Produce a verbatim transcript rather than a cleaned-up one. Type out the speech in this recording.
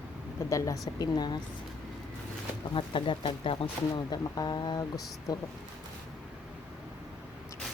Padala sa Pinas. Pangatag-atag ta kung sino da makagusto.